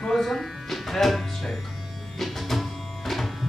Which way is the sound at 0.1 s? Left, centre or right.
Centre.